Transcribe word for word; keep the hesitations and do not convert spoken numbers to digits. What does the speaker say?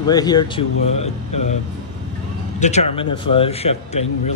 We're here to uh, uh, determine if uh, Chef Bing really.